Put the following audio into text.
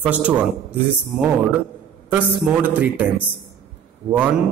First one, this is mode. Press mode 3 times. 1,